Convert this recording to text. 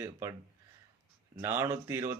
420.